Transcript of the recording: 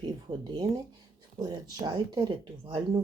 Півгодини споряджайте ритуальну.